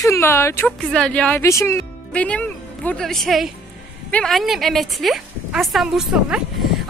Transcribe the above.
Şunlar çok güzel ya. Ve şimdi benim burada benim annem Emetli. Aslen Bursalılar.